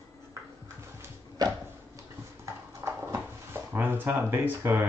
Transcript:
Right on the top, base card.